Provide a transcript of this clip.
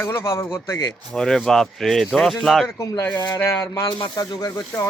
এগুলো পাবে কোত্থেকে? ওরে বাপ রে, 10 লাখ। কম লাগে। আর মাল মাত্রা জোগাড় করতে।